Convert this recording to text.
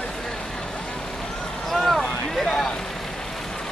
Oh, yeah.